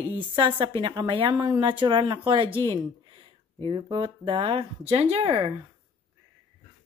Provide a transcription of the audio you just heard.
Isa sa pinakamayamang natural na collagen. We will put the ginger.